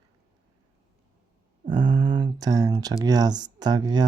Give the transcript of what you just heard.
Tęcza, gwiazda, gwiazda.